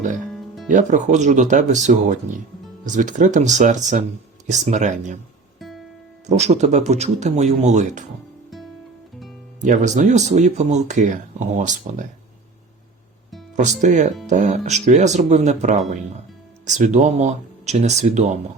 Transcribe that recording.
Я приходжу до Тебе сьогодні з відкритим серцем і смиренням. Прошу Тебе почути мою молитву. Я визнаю свої помилки, Господи. Прости те, що я зробив неправильно, свідомо чи несвідомо.